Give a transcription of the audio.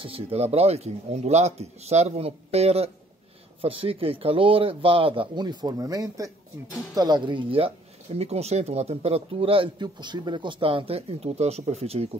Della Broil King ondulati servono per far sì che il calore vada uniformemente in tutta la griglia e mi consente una temperatura il più possibile costante in tutta la superficie di cottura.